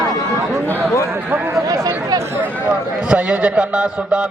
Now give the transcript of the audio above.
संयोजकांना सुद्धा.